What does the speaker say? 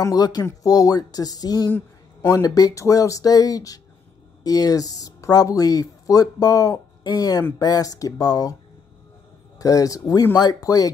I'm looking forward to seeing on the Big 12 stage is probably football and basketball, because we might play a